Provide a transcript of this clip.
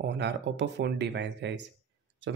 on our Oppo phone device guys. So